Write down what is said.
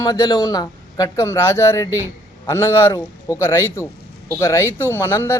మధ్యలో ఉన్న కట్కం రాజారెడ్డి అన్నగారు ఒక రైతు మనందరి.